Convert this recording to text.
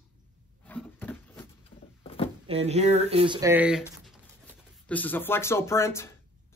And here is this is a flexo print.